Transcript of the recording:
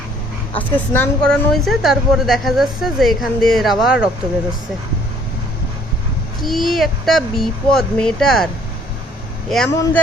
আজকে স্নান করানো হয়েছে, তারপরে দেখা যাচ্ছে যে এখান দিয়ে আবার রক্ত বেরোচ্ছে। কি একটা বিপদ মেয়েটার, এমন।